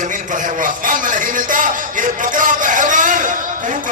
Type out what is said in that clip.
जमीन पर है वो आसमान में नहीं मिलता। ये बकरा पहलवान।